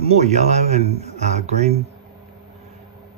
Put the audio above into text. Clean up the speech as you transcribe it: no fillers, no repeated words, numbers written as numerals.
More yellow and green.